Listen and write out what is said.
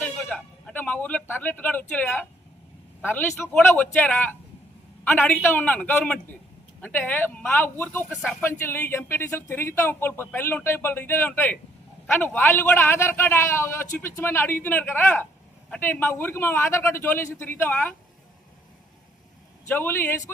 అంటే మా ఊర్లో టర్లెట్ కూడా వచ్చారా, టర్లిస్టులు కూడా వచ్చారా అని అడుగుతా ఉన్నాను గవర్నమెంట్ని. అంటే మా ఊరికి ఒక సర్పంచ్ని ఎంపీటీసీలు తిరుగుతాం, పెళ్ళి ఉంటాయి, పళ్ళు ఇదే ఉంటాయి, కానీ వాళ్ళు కూడా ఆధార్ కార్డు చూపించమని అడుగుతున్నారు కదా. అంటే మా ఊరికి మా ఆధార్ కార్డు జోలేసి తిరుగుతామా? జవులు వేసుకుని.